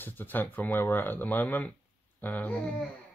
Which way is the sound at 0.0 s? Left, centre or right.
Left.